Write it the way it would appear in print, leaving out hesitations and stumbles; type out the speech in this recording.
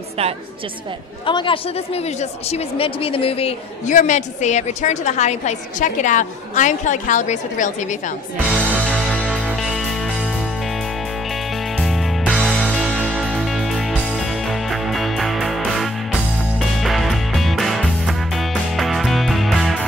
That just fit. Oh my gosh, so this movie is just, she was meant to be in the movie. You're meant to see it. Return to the Hiding Place. Check it out. I'm Kelly Calabrese with Real TV Films.